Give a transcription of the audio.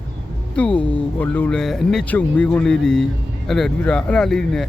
သူ့ကိုဘလို့လဲအနှစ်ချုပ်မေးခွန်းလေးတွေအဲ့ဒါဒီတော့အဲ့ဒါလေးတွေနဲ့။